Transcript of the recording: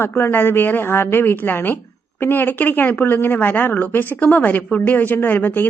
മക്കളുണ്ടായത് വേറെ ആരുടെ വീട്ടിലാണേ. പിന്നെ ഇടയ്ക്കിടയ്ക്കാണ് ഇപ്പോൾ ഇങ്ങനെ വരാറുള്ളൂ. വിശക്കുമ്പോൾ വരും. ഫുഡ് ചോദിച്ചുകൊണ്ട് വരുമ്പോഴത്തേക്ക്.